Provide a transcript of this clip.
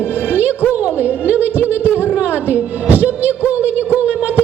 Ніколи не летіли ті гради, щоб ніколи, ніколи мати.